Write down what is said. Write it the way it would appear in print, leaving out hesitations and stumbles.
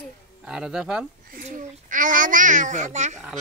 আলাদা ফাল? আলাদা আলাদা।